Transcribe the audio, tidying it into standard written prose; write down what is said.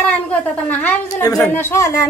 আমি কইতাম না, হ্যাঁ বুঝলে। সকালে।